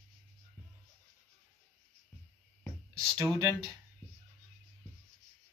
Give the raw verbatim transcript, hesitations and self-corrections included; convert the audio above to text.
Student.